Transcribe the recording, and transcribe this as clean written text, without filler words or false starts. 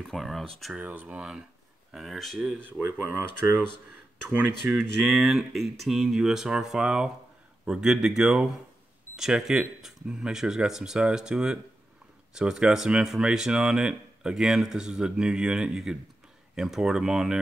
Waypoint Routes Trails one. And there she is, Waypoint Routes Trails, 22 Jan, 18 USR file. We're good to go. Check it, make sure it's got some size to it. So it's got some information on it. Again, if this was a new unit, you could import them on there.